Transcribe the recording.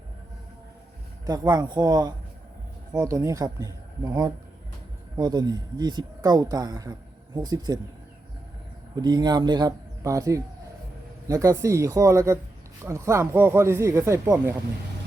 จากว่างข้อตัวนี้ครับนี่มาฮอด ข้อตัวนี้29ตาครับ60เซน พอดีงามเลยครับปลาที่ แล้วก็สี่ข้อแล้วก็อันสามข้อข้อที่สี่ก็ใส่ป้อมเลยครับนี่